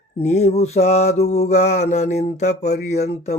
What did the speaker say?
నీవు సాధువుగా ననింత పర్యంతం.